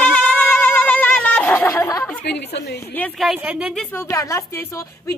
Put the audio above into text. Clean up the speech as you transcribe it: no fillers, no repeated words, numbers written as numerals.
It's going to be so noisy. Yes, guys, and then this will be our last day, so we